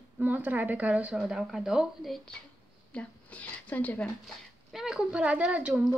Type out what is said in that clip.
Monster High pe care o să o dau cadou, deci, da, să începem. Mi-am mai cumpărat de la Jumbo.